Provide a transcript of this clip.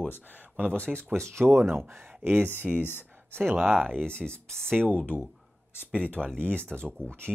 Quando vocês questionam esses, sei lá, esses pseudo espiritualistas, ocultistas,